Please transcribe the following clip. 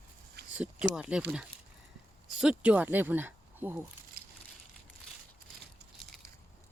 สุดยอดเลยพุ่นนะ สุดยอดเลยพุ่นนะโอ้โห